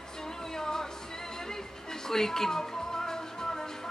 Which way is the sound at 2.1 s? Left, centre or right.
Centre.